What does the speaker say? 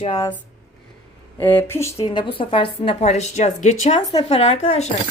Piştiğinde bu sefer sizinle paylaşacağız. Geçen sefer arkadaşlar.